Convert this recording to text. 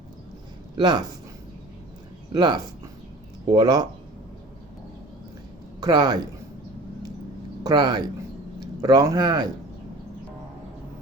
Laugh, laugh หัวเราะ Cry, cry ร้องไห้。